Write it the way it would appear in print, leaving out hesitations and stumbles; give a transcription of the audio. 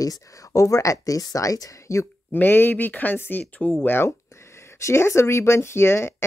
Over at this side, you maybe can't see it too well. She has a ribbon here.